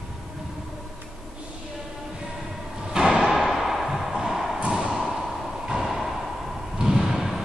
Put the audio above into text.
(no speech)